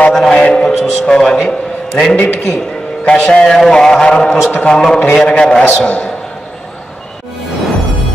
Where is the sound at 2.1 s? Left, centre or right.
Left.